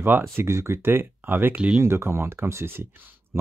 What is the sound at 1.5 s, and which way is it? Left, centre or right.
Speech, right.